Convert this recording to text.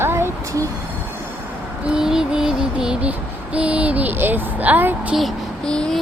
I T D D D D D D S I T D.